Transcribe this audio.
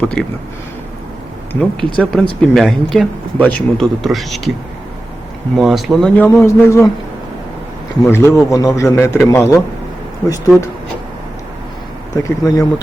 Потрібно. Ну, кільце, в принципі, м'ягеньке. Бачимо тут трошечки масло на ньому знизу. Можливо, воно вже не тримало ось тут, так як на ньому.